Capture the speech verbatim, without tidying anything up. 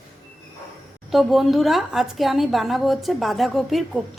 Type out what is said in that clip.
তো বন্ধুরা, আজকে আমি বানাবো হচ্ছে বাঁধাকপির কোপ্তা।